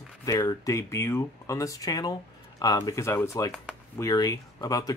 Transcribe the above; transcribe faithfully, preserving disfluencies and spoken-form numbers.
their debut on this channel, um, because I was like weary about the